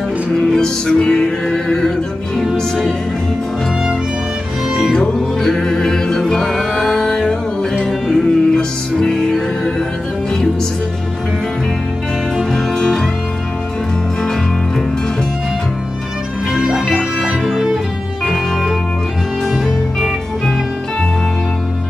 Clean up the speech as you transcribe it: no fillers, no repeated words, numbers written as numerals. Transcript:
The sweeter the music. The older the violin, the sweeter the music.